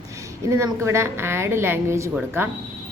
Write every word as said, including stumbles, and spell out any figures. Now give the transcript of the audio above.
ഇനി നമുക്കിവിടെ add language കൊടുക്കാം.